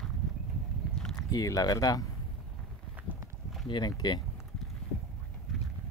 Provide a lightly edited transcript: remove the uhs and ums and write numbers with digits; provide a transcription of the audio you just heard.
Y la verdad, miren que